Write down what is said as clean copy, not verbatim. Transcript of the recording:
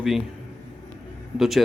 Docierać.